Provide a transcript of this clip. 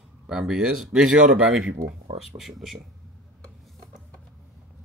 Bambi is. Basically, all the Bambi people are special edition.